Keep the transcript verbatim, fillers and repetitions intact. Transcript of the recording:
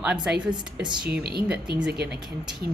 I'm safest assuming that things are gonna continue.